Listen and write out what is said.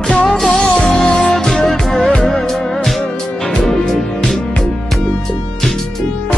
Come on, baby.